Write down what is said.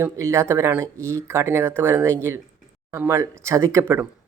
ഇല്ലാത്തവരാണ് ഈ കാട്ടിനകത്ത് വരുന്നതെങ്കിൽ നമ്മൾ ചതിക്കപ്പെടും.